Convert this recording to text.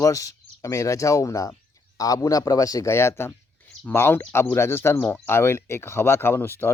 વર્ષ અમે રજાઓના આબુના પ્રવાસે ગયા હતા. માઉન્ટ આબુ રાજસ્થાનમાં આવેલ એક હવા ખાવાનું સ્થળ.